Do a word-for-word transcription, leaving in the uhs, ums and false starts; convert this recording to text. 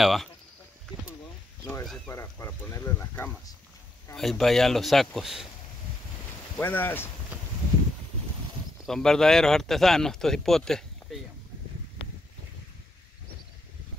Va. No, ese es para, para ponerlo en las camas. Ahí vayan los sacos. Buenas. Son verdaderos artesanos estos hipotes. Sí.